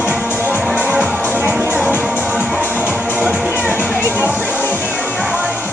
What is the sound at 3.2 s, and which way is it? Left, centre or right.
Music, right.